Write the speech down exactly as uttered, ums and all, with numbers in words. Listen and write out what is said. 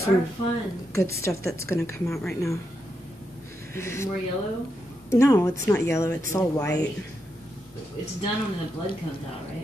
Are fun. Good stuff that's gonna come out right now. Is it more yellow? No, it's not yellow. It's all white. It's done when the blood comes out, right?